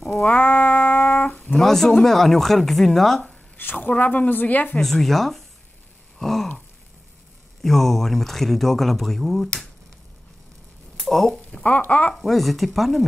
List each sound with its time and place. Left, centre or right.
0.3 s music: left
1.6 s speech: centre
3.7 s speech: left
4.7 s speech: centre
6.1 s gasp: centre
7.6 s speech: centre
11.0 s speech: centre
11.3 s speech: left
12.2 s speech: centre